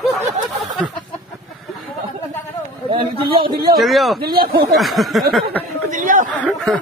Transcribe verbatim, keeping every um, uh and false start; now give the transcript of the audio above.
Dilyo, dilyo. Dilyo. Dilyo. Dilyo.